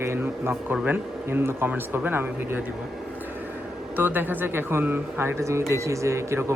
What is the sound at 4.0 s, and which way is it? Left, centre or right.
A man's voice, right.